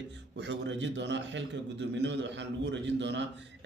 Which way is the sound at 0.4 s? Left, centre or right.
Right.